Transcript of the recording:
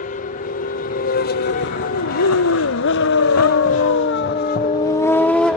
(no speech)